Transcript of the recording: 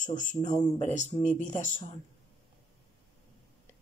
Sus nombres mi vida son.